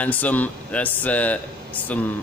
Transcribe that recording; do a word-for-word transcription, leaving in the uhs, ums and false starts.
And some, that's uh, some.